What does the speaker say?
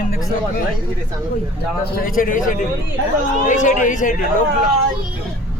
এই সাইডে, এই সাইডে, এই সাইডে, এই সাইডে লোক।